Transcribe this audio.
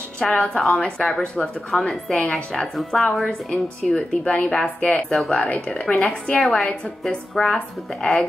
Shout out to all my subscribers who left a comment saying I should add some flowers into the bunny basket. So glad I did it. For my next DIY, I took this grass with the egg.